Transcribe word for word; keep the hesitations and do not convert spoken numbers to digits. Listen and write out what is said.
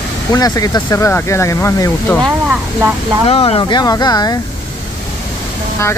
Una esa que está cerrada, que era la que más me gustó. Mirá la, la, la No, nos quedamos acá, eh. Acá.